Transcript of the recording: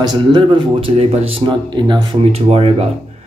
There's a little bit of water there, but it's not enough for me to worry about.